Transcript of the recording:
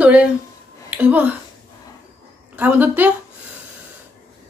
ꯇꯧꯔꯦ꯫ ꯑꯩꯕꯣ, काय म्हणतात ते?